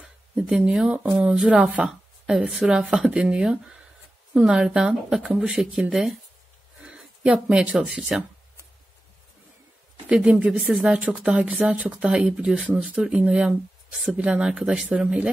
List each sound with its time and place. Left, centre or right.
0.0 s a sound: centre
1.3 s speech: centre
6.8 s a sound: centre
7.4 s speech: centre
10.0 s speech: centre
10.7 s speech: centre